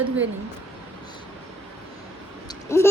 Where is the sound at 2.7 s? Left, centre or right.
Centre.